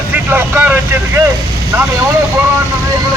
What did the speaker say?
சீட்ல உட்கார வச்சதுக்கு நாங்க எவ்வளவு போராடணும். எங்களுக்கு.